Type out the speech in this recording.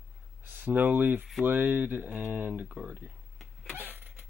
Snowleaf Blade, and Gordy.